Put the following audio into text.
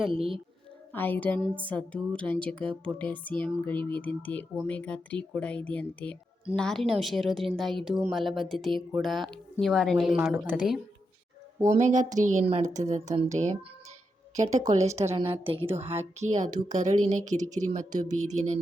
ಇದರಲ್ಲಿ ಐರನ್, ಸತು, ರಂಜಕ, ಪೊಟ್ಯಾಸಿಯಮ್ಗಳಿವೆಯಂತೆ. ಒಮೆಗಾ-3 ಕೂಡ ಇದೆಯಂತೆ. ನಾರಿನ ಅಂಶ ಇರೋದ್ರಿಂದ ಇದು ಮಲಬದ್ಧತೆ ಕೂಡ ನಿವಾರಣೆ ಮಾಡುತ್ತದೆ. ಒಮೆಗಾ-3 ಏನು ಮಾಡ್ತದೆ ಅಂತಂದರೆ ಕೆಟ್ಟ ಕೊಲೆಸ್ಟ್ರಾಲನ್ನು ತೆಗೆದು ಹಾಕಿ ಅದು ಕರುಳಿನ ಕಿರಿಕಿರಿ ಮತ್ತು ಭೇದಿಯನ್ನು.